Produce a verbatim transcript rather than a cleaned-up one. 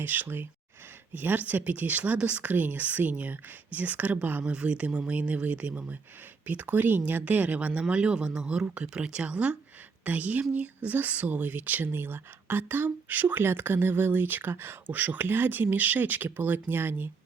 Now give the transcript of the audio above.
Знайшли. Ярця підійшла до скрині синьої, зі скарбами видимими і невидимими. Під коріння дерева намальованого руки протягла, таємні засови відчинила, а там шухлядка невеличка, у шухляді мішечки полотняні.